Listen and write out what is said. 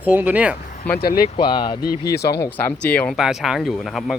โครงตัวเนี้ยมันจะเล็กกว่า DP 263J ของตาช้างอยู่นะครับมัน